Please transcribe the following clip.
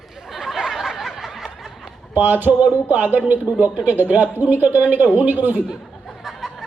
પાછો વળું કે આગળ નીકળું? ડૉક્ટર કે ગધેડા, તું નીકળ કે ના નીકળ, હું નીકળું છું કે.